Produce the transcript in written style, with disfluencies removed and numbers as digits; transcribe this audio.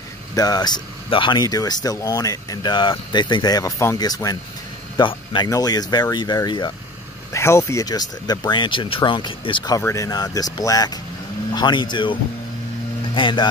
The honeydew is still on it, and they think they have a fungus when the magnolia is very, very healthy. It just, the branch and trunk is covered in this black honeydew. And